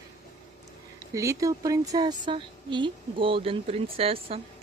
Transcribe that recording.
Little Принцеса і Golden Принцеса.